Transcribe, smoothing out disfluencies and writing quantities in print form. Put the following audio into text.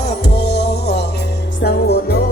พ่อเศร้าน้